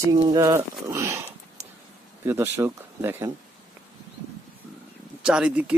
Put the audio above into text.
চিচিঙ্গা। প্রিয় দর্শক দেখেন চারিদিকে।